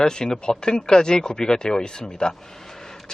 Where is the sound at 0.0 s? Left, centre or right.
Left.